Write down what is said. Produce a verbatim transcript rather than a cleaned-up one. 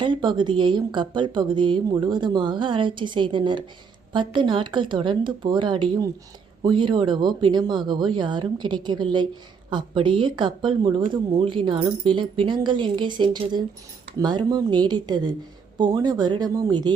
கடல் பகுதியையும் கப்பல் பகுதியையும் முழுவதுமாக ஆராய்ச்சி செய்தனர். பத்து நாட்கள் தொடர்ந்து போராடியும் உயிரோடவோ பிணமாகவோ யாரும் கிடைக்கவில்லை. அப்படியே கப்பல் முழுவதும் மூழ்கினாலும் பிணங்கள் எங்கே சென்றது? மர்மம் நீடித்தது. போன வருடமும் இதே.